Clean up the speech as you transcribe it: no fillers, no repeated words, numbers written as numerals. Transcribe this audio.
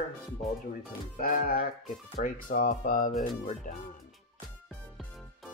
Some ball joints on the back, get the brakes off of it, and we're done.